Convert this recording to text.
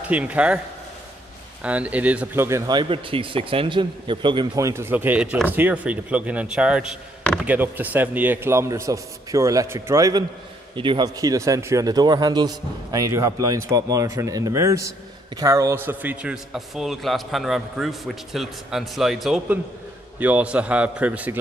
Team car, and it is a plug-in hybrid T6 engine. Your plug-in point is located just here for you to plug in and charge to get up to 78 kilometers of pure electric driving. You do have keyless entry on the door handles, and you do have blind spot monitoring in the mirrors. The car also features a full glass panoramic roof which tilts and slides open. You also have privacy